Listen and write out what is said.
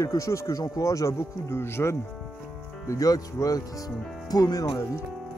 Quelque chose que j'encourage à beaucoup de jeunes, des gars, tu vois, qui sont paumés dans la vie.